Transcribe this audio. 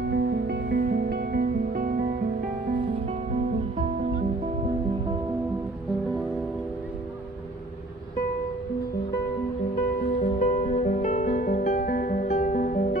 (no speech)